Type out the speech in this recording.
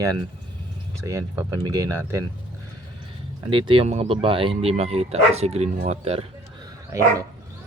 Yan. So yan, papamigay natin. Andito yung mga babae, hindi makita kasi green water. Ayun o.